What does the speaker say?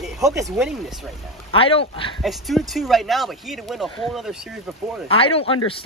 Hook is winning this right now. I don't. It's 2-2 right now, but he had to win a whole other series before this. I don't understand.